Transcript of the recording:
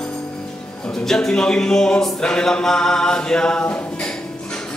Quanti oggetti nuovi in mostra nella madia.